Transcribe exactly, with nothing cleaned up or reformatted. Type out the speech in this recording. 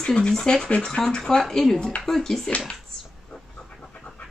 Le dix-sept, le trente-trois et le deux. Ok, c'est parti.